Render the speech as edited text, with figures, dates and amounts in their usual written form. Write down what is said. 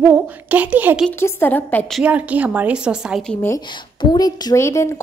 वो कहती है कि किस तरह पैट्रियार्की हमारे सोसाइटी में पूरे ट्रेड एंड